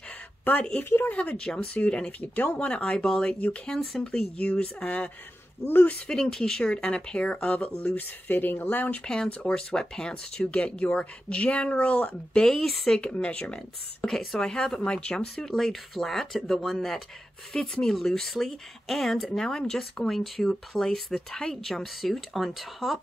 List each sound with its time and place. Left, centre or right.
1.0 s speech: left
2.7 s speech: centre
4.0 s speech: centre
5.7 s speech: left
6.0 s speech: centre; by 9.0 s left
9.0 s speech: centre
12.4 s speech: centre
13.0 s speech: centre
14.0 s speech: centre
15.5 s speech: centre